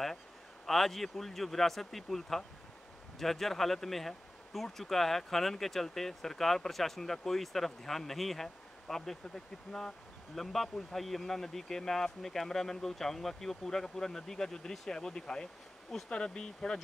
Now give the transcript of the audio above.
है। आज ये पुल जो विरासती पुल था जर्जर हालत में है, टूट चुका है। खनन के चलते सरकार प्रशासन का कोई इस तरफ ध्यान नहीं है। आप देख सकते हैं कितना लंबा पुल था ये यमुना नदी के। मैं अपने कैमरामैन को चाहूँगा कि वो पूरा का पूरा नदी का जो दृश्य है वो दिखाए। उस तरफ भी थोड़ा।